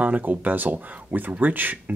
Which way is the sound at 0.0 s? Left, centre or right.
Right.